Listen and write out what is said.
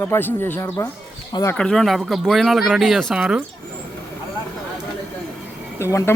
పాశం చేశారు బా. అది అక్కడ చూడండి, ఆ పక్క భోజనాలకు రెడీ చేస్తున్నారు. వంట.